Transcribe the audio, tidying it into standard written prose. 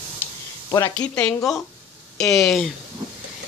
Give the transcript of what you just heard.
Por aquí tengo